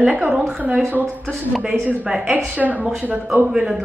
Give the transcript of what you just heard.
Lekker rondgeneuzeld tussen de basics bij Action. Mocht je dat ook willen doen.